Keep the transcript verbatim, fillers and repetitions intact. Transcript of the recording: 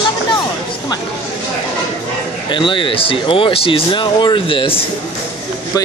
Eleven dollars. Come on. And look at this. She or she's now ordered this. But